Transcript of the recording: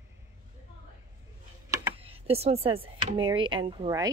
This one says Merry and Bright.